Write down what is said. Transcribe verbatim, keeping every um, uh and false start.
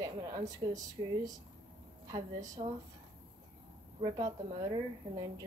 I'm gonna unscrew the screws, have this off, rip out the motor, and then just